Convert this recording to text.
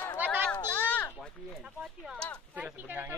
Puas hati. Puas hati kan? Tak puas hati lah. Kita rasa bengang.